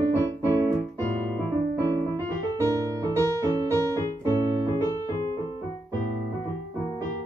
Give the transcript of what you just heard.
(no speech)